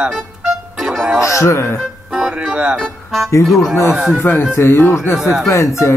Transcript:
3. I różne sekwencje, i różne sekwencje.